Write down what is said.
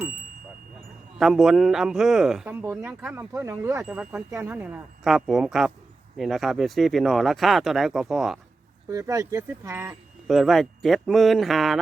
ตำบลอำเภอ ตำบลยางคำอำเภอหนองเรือจังหวัดขอนแก่นเท่านี้ล่ะ ครับผมครับนี่นะครับ FC พี่น้องราคาเท่าไหร่ก็พ่อ เปิดไว้75 เปิดไว้75,000